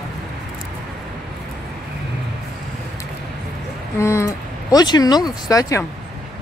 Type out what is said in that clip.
Очень много, кстати,